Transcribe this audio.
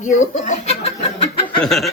You.